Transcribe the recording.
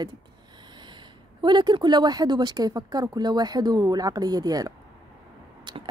ولكن كل واحد وباش كيفكر وكل واحد والعقلية ديالو.